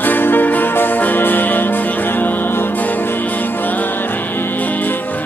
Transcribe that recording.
Tu sei il Signore che mi guarisce.